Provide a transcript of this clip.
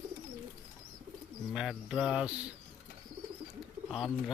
Madras, Andhra.